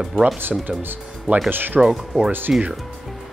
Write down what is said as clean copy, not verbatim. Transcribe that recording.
Abrupt symptoms like a stroke or a seizure.